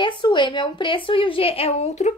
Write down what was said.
O M é um preço e o G é outro